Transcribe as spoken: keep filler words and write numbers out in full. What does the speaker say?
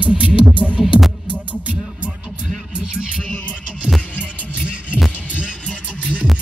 Like a pimp, like a pimp, like a pimp, if you feeling like a pimp, like a pimp, like a pimp, like a pimp.